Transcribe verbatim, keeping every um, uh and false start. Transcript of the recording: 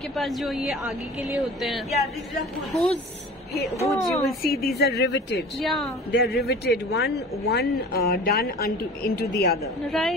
के पास जो ये आगे के लिए होते हैं। Yeah, these are hoods. Hoods. Hoods, you will see these are riveted. Yeah. They're riveted, one one uh, done unto, into the other. Right.